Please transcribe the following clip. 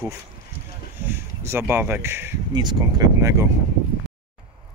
Zabawek, nic konkretnego.